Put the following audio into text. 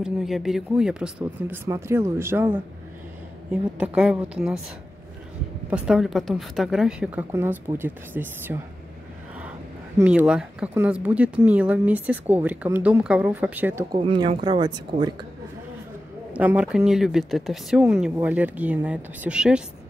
Ну, я берегу, я просто вот не досмотрела, уезжала. И вот такая вот у нас. Поставлю потом фотографию, как у нас будет здесь все мило. Как у нас будет мило вместе с ковриком. Дом ковров вообще только у меня у кровати коврик. А Марко не любит это все, у него аллергия на эту всю шерсть.